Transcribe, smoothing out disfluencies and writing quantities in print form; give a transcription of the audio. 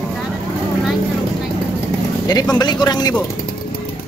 Nggak ada turun, naik terus, naik terus. Jadi pembeli kurang nih, Bu?